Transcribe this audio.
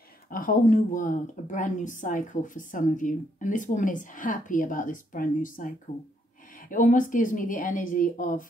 A whole new world, a brand new cycle for some of you. And this woman is happy about this brand new cycle. It almost gives me the energy of